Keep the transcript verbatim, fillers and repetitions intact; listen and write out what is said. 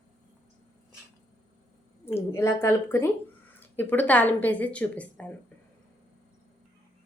ఇలా కలుపుకుని ఇప్పుడు తాలింపు వేసి చూపిస్తాను.